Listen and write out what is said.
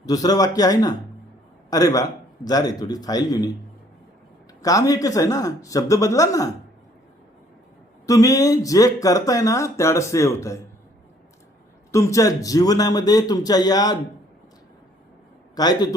दुसरं वाक्य आहे ना, अरे बा जा रे, थोडी फाईल घेऊन ये. काम एकच आहे ना, शब्द बदला ना. तुम्ही जे करताय ना त्याकडे सेव्ह होत आहे तुमच्या जीवनामध्ये, तुमच्या या काय ते.